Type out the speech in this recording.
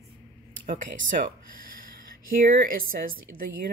Okay, so here it says the